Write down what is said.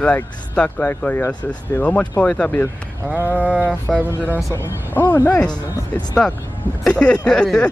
Like stock like how you say still. How much power it a bill? 500 and something. Oh, nice. Oh, nice. It's stock. Stock. I mean,